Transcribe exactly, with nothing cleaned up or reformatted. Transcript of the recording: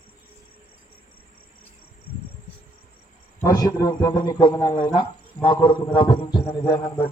పరిశుద్ధుడైన తండ్రి, నీకు వందనాలైనా. మా కొరకు మీరు అప్పగించిన నీ దేహాన్ని బట్టి.